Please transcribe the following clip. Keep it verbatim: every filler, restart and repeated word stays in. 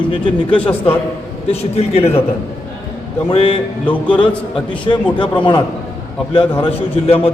योजनेचे निकष असतात ते शिथिल केले जातात. त्यामुळे लवकरच अतिशय मोठ्या प्रमाणात आपल्या धाराशिव जिल्ह्यामध्ये.